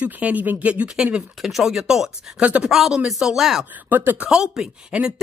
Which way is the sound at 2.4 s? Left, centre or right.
Right.